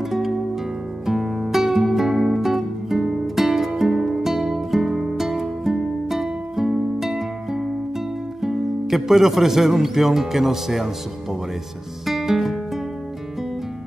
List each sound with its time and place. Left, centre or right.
1.0 s music: centre
8.4 s speech: centre
12.1 s music: centre